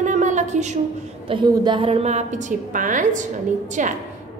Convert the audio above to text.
નામાં લખીશું. તો અહીં ઉદાહરણમાં આપી છે 5 અને 4.